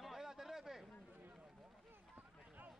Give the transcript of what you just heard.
Quédate, Repe.